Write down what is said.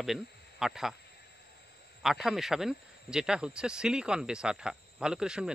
আঠা মেশাবেন, যেটা হচ্ছে সিলিকন বেস আঠা। ভালো করে শুনবেন।